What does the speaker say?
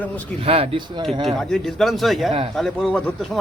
মুশকিল। হ্যাঁ, আর যদি ডিসব্যালেন্স হয়ে যায় তাহলে পরে ধরতে সময়।